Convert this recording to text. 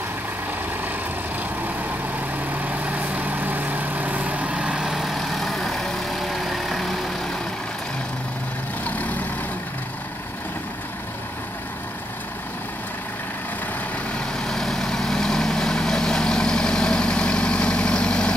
(no speech)